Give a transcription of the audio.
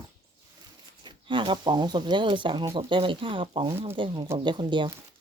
ห้ากระป๋องสมใจก็เลยสั่งของสมใจมาอีกห้ากระป๋องทำใจของสมใจคนเดียว